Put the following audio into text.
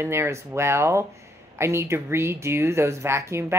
In there as well. I need to redo those vacuum